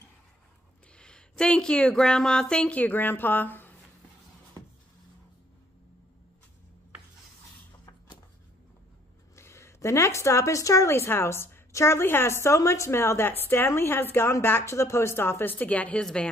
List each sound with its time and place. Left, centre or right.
0.9 s speech: centre
9.3 s a woman's voice: left; by 16.3 s centre